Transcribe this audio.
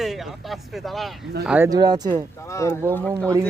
আরে জোড়া আছে, এর বউ মরি।